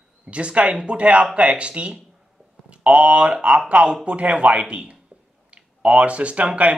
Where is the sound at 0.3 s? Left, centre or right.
Right.